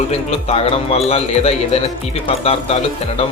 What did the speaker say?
డ్రింక్లు తాగడం వల్ల లేదా ఏదైనా తీపి పదార్థాలు తినడం.